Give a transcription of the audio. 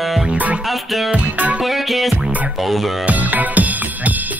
After work is over.